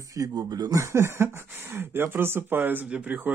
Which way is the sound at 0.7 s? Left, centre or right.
Right.